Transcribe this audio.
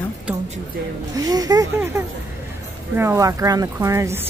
Don't you dare. We're gonna walk around the corner just